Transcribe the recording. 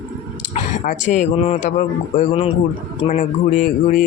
আছে এগুলো। তারপর এগুলো মানে ঘুরিয়ে ঘুরিয়ে।